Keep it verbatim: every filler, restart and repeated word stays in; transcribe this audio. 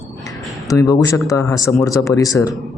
तुम्ही बघू शकता हा समोरचा परिसर.